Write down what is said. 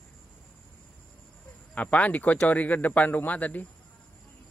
Apaan dikocori ke depan rumah tadi?